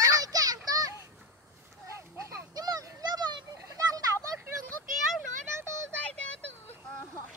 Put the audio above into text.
Càng tốt. Nhưng mà đang bảo bác đừng có kéo nữa đâu, tôi dây cho tự.